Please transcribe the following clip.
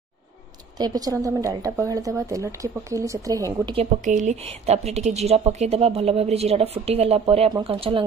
ତ ଏବେ ଚାଲନ୍ତୁ ଆମେ ଡାଲିଟା ପଘାଳି ଦେବା। ତେଲ ଟିକେ ପକେଇଲି, ସେଥିରେ ହେଙ୍ଗୁ ଟିକେ ପକେଇଲି, ତାପରେ ଟିକେ ଜିରା ପକେଇଦେବା। ଭଲ ଭାବରେ ଜିରାଟା ଫୁଟିଗଲା ପରେ ଆପଣ କଞ୍ଚା ଲଙ୍କା।